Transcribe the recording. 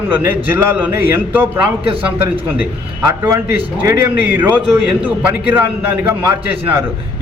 జిల్లాలోనే ఎంతో ప్రాముఖ్యత సంతరించుకుంది. అటువంటి స్టేడియంని ఈరోజు ఎందుకు పనికిరాని దానిగా మార్చేసినారు.